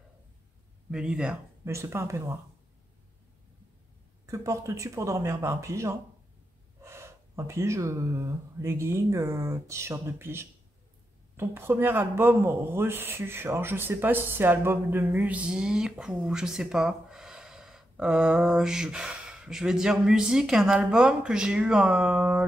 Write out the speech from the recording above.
Mais l'hiver. Mais c'est pas un peignoir. Que portes-tu pour dormir? Bah un pige, hein. Un pige, legging, t-shirt de pige. Ton premier album reçu. Alors je sais pas si c'est album de musique ou je sais pas. Je vais dire musique, un album que j'ai eu.